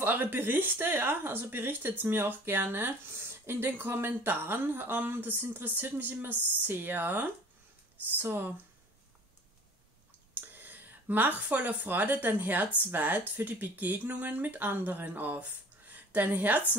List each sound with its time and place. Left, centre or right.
0.0 s speech: right
10.3 s a woman's voice: right